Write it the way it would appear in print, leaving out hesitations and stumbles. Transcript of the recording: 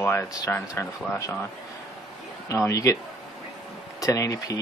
Why it's trying to turn the flash on. You get 1080p.